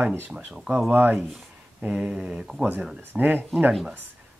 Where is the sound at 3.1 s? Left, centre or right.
Right.